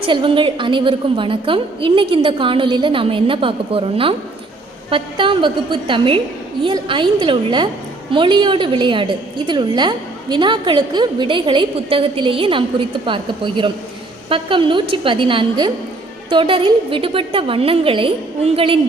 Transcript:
செல்வங்கள் அனைவருக்கும் வணக்கம். இன்னைக்கு இந்த காணொலியில் நாம் என்ன பார்க்க போகிறோம்னா, 10ஆம் வகுப்பு தமிழ் இயல் 5 உள்ள மொழியோடு விளையாடு, இதில் உள்ள வினாக்களுக்கு விடைகளை புத்தகத்திலேயே நாம் குறித்து பார்க்க போகிறோம். பக்கம் 114. தொடரில் விடுபட்ட வண்ணங்களை உங்களின்